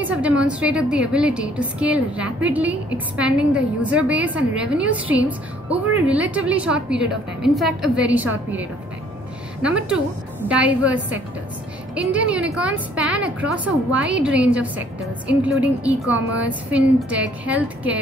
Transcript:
Have demonstrated the ability to scale rapidly, expanding their user base and revenue streams over a relatively short period of time. In fact, a very short period of time. Number two, diverse sectors. Indian unicorns span across a wide range of sectors, including e-commerce, fintech, healthcare,